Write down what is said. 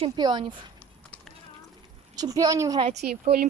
Чемпіонів. Чемпіонів Греції по.